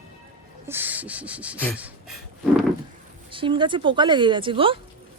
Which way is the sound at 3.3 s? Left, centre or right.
Centre.